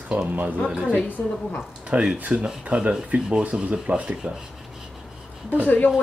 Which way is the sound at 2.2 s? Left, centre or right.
Right.